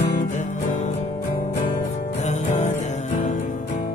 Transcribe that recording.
Da, da, da.